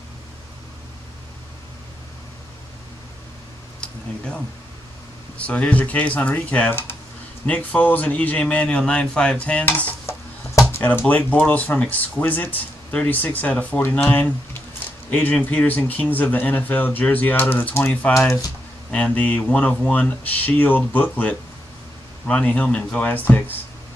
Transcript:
There you go. So here's your case on recap. Nick Foles and EJ Manuel 9 5 10s. Got a Blake Bortles from Exquisite, 36 out of 49. Adrian Peterson, Kings of the NFL, jersey auto to 25. And the 1 of 1 Shield booklet. Ronnie Hillman, go Aztecs.